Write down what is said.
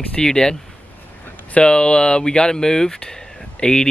Thanks to you, Dad. So we got it moved. 80.